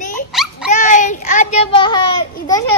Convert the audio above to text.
आजा बाहर, इधर से।